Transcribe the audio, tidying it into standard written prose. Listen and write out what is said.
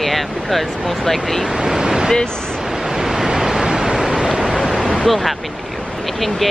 a.m. because most likely this will happen to you. It can get